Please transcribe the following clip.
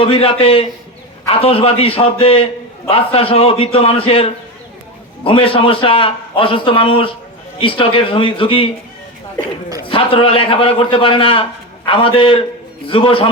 গভীর রাতে আতশবাজি শব্দে বাচ্চা সহ বৃদ্ধ মানুষের ঘুমের সমস্যা, অসুস্থ মানুষ, স্ট্রোকের ঝুঁকি, ছাত্ররা লেখাপড়া করতে পারে না। আমাদের যুব।